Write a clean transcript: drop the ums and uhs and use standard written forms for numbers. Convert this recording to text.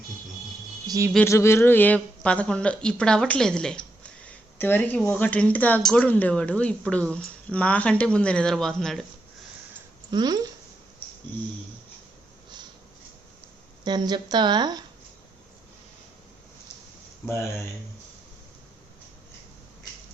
ఈ బిర్రు బిర్రు ఏ 11 ఇప్పుడు అవ్వట్లేదులే. ఇదివరకు 1 దాకా కూడా ఉండేవాడు, ఇప్పుడు మాకంటే ముందే నిద్రపోతున్నాడు. నేను చెప్తావా? బాయ్.